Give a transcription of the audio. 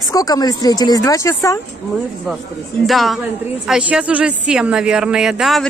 Сколько мы встретились? 2 часа? Мы в 2 встретились. Да. А сейчас уже 7, наверное, да?